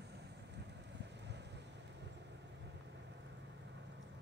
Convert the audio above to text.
(no speech)